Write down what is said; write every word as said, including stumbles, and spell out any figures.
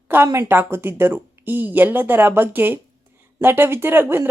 Comment ಹಾಕುತ್ತಿದ್ದರು. ಈ ಎಲ್ಲದರ ಬಗ್ಗೆ ನಟ ವಿಜಯ ರಾಘವೇಂದ್ರ.